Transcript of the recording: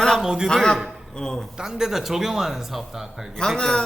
모듈을 딴 데다 적용하는 사업 딱 할게. 광학.